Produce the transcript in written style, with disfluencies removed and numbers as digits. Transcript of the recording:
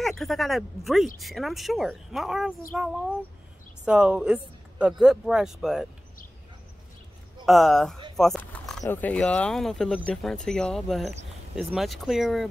Because I gotta reach and I'm short. My arms is not long. So it's a good brush, but faucet. Okay, y'all, I don't know if it looked different to y'all, but it's much clearer.